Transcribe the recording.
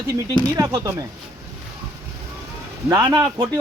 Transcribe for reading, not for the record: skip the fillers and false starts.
Meeting નહીં રાખો તમે. ના ના, ખોટી.